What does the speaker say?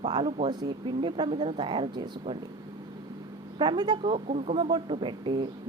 పాలు పోసి పిండి ప్రమిదను తయారు చేసుకోండి. ప్రమిదకు కుంకుమ బొట్టు పెట్టి.